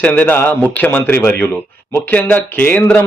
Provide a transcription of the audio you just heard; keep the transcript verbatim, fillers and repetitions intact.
చెందిన ముఖ్యమంత్రి వర్యులు, ముఖ్యంగా కేంద్రం.